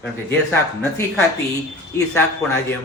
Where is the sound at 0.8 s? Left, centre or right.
Centre.